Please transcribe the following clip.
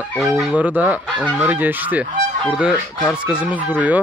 Oğulları da onları geçti. Burada Kars kazımız duruyor.